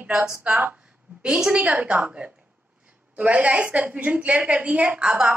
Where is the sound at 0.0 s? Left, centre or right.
Centre.